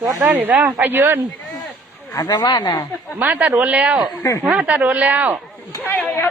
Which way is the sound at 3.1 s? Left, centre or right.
Right.